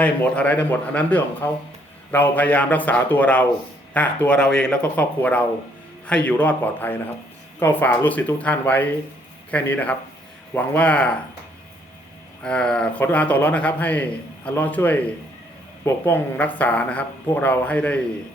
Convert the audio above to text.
หมดอะไรได้หมดอันนั้นเรื่องของเขาเราพยายามรักษาตัวเรานะตัวเราเองแล้วก็ครอบครัวเราให้อยู่รอดปลอดภัยนะครับ ก็ฝากลูกศิษย์ทุกท่านไว้แค่นี้นะครับ หวังว่า ขอดุอาต่ออัลเลาะห์นะครับ ให้อัลเลาะห์ช่วย ปกป้องรักษานะครับ พวกเราให้ได้